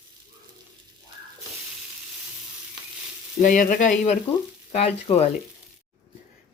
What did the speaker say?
ఇలా ఎర్రగా అయ్యే వరకు కాల్చుకోవాలి.